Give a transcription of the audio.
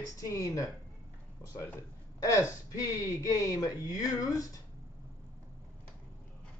16. What side is it? SP game used.